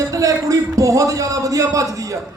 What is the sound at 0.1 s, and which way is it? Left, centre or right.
A man's voice, right.